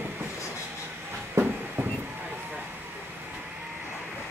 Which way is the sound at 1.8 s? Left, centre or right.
Right.